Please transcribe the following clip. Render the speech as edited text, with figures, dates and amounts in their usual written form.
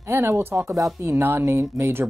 And I will talk about the non-major